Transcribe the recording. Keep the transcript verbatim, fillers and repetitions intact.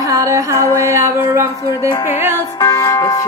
Had a highway, I will run for the hills. If